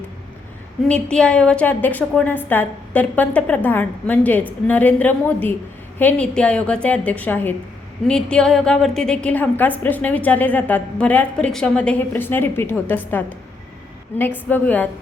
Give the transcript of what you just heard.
नीती आयोगाचे अध्यक्ष कोण असतात? तर पंतप्रधान म्हणजेच नरेंद्र मोदी हे नीती आयोगाचे अध्यक्ष आहेत. नीती आयोगावरती देखील हमखास प्रश्न विचारले जातात. बऱ्याच परीक्षामध्ये हे प्रश्न रिपीट होत असतात. नेक्स्ट बघूयात.